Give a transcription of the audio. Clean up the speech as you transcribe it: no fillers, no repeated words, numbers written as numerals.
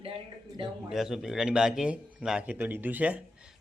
ભેંસો પીવડાની બાકી, નાખી તો દીધું છે.